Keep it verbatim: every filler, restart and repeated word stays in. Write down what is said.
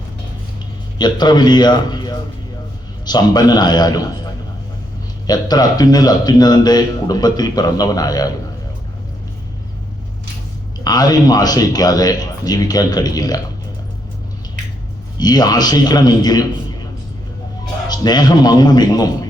എത്ര വലിയ സമ്പന്നനായാലും, എത്ര അത്യുന്നത അത്യുന്നതന്റെ കുടുംബത്തിൽ പിറന്നവനായാലും ആരെയും ആശ്രയിക്കാതെ ജീവിക്കാൻ കഴിയില്ല. ഈ ആശ്രയിക്കണമെങ്കിൽ സ്നേഹം അങ്ങുമിങ്ങും.